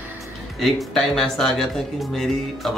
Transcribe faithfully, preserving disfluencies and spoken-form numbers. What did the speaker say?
एक टाइम ऐसा आ गया था कि मेरी।